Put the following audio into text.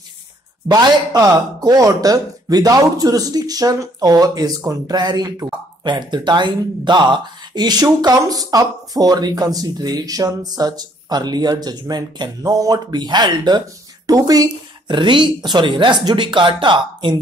By a court without jurisdiction or is contrary to. At the time the issue comes up for reconsideration, such earlier judgment cannot be held to be res judicata in.